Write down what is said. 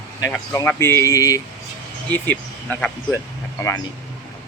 นะครับรองรับ B 20นะครับเพื่อนๆครับประมาณนี้นะครับ